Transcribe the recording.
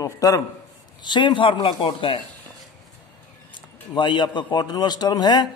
Of term. Same formula cot का है, Y आपका cot inverse term है।